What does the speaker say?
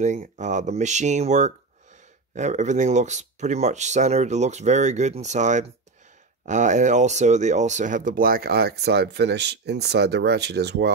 The machine work, everything looks pretty much centered. It looks very good inside. And also, they also have the black oxide finish inside the ratchet as well.